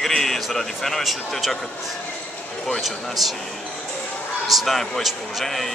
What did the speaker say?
Игри заради фенове ще те очакват и повече от нас и да създаваме повече положения.